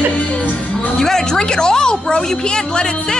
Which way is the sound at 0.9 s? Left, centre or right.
Centre.